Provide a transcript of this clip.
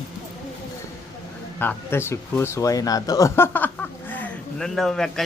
आत्ताशी खुश व्हाय ना तो. नन्ना.